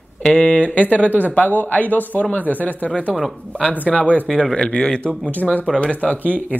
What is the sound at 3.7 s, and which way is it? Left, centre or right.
Speech, left.